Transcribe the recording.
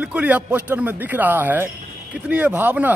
बिल्कुल यह पोस्टर में दिख रहा है कितनी ये भावना।